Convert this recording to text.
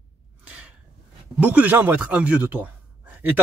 Beaucoup de gens vont être envieux de toi. Et